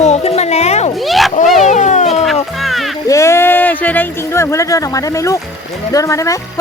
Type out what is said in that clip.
ล่ขึ้นมาแล้ว โอ้ เย้ช่วยได้จริงๆด้วยเฮ้ยแล้วเดินออกมาได้ไหมลูก เดินออกมาได้ไหม?